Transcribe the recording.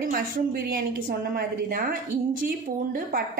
Mushroom பிரியாணிக்கு சொன்ன மாதிரி தான் இஞ்சி, பூண்டு, பட்டை.